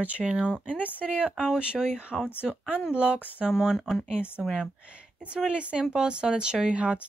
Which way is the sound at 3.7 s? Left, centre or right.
Centre.